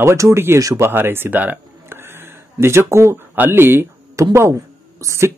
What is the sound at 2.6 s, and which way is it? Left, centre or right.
Speech, right.